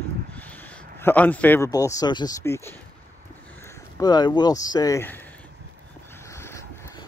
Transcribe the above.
Unfavorable, so to speak. But I will say,